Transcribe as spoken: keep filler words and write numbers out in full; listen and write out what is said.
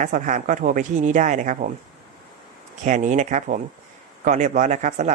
สอบถามก็โทรไปที่นี้ได้นะครับผม แค่นี้นะครับผม ก็เรียบร้อยแล้วครับสำหรับ